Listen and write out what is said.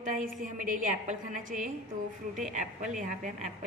होता है, इसलिए हमें डेली एप्पल खाना चाहिए। तो फ्रूट है एप्पल, यहाँ पे हम एप्पल।